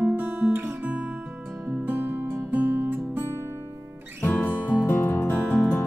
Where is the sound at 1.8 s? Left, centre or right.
Right.